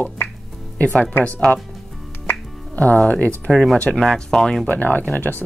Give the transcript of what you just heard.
If I press up, it's pretty much at max volume, but now I can adjust the